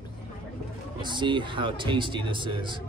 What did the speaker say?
We'll see how tasty this is.